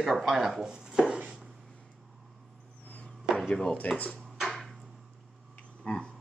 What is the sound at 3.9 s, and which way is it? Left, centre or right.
Speech, left.